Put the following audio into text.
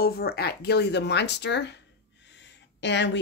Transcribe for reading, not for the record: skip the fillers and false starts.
Over at Gilly the Monster, and we